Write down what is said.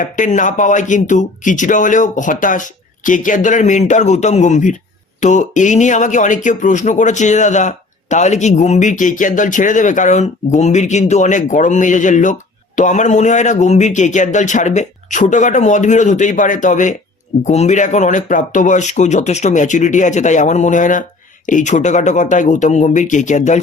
Captain না পাওয়ায় কিন্তু কিছুটা হলেও হতাশ কেকেআর দলের মেন্টর গৌতম গম্ভীর। তো এই নিয়ে আমাকে অনেক কেউ প্রশ্ন করেছে যে দাদা, তাহলে কি গম্ভীর কেকেআর দল ছেড়ে দেবে? কারণ গম্ভীর কিন্তু অনেক গরম মেজাজের লোক। তো আমার মনে হয় না গম্ভীর কেকেআর দল ছাড়বে। ছোটোখাটো মতবিরোধ হতেই পারে, তবে গম্ভীর এখন অনেক প্রাপ্তবয়স্ক, যথেষ্ট ম্যাচুরিটি আছে, তাই আমার মনে হয় না এই ছোটোখাটো কথায় গৌতম গম্ভীর কেকেআর দল।